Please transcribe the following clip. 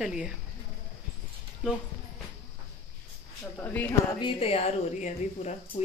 चलिए लो, अभी हाँ अभी तैयार हो रही है, अभी पूरा।